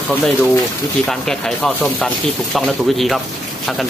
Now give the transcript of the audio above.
ชมได้ดูวิธีการแก้ไขท่อส้วมตันที่ถูกต้องและถูกวิธีครับทำกัน